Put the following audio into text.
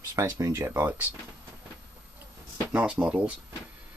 Space Marine Jetbikes. Nice models.